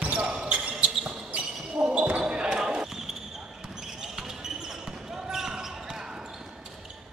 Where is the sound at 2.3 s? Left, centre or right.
Right.